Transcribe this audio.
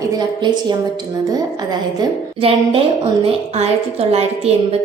ഇതിൽ അപ്ലൈ ചെയ്യാൻ പറ്റുന്നത്. അതായത് 2/1/1980.